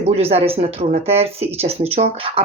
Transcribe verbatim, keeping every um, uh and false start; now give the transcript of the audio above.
Цибулю зараз натру на терці і чесничок, а